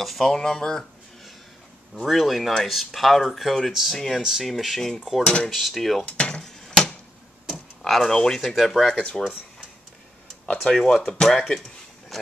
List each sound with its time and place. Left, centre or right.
0.0 s speech: centre
2.0 s speech: centre
5.2 s dishes: left
5.5 s speech: centre
6.0 s dishes: left
6.4 s hammer: centre
7.8 s speech: centre
9.2 s speech: centre
10.7 s speech: centre